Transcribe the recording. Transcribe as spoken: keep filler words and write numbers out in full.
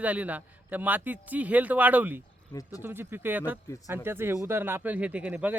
झाली ना, त्या मातीची हेल्थ वाढवली तर निश्चित. तुमची पिकं येतात. नक्कीच, आणि त्याचं हे उदाहरण आपल्याला हे ठिकाणी बघायला.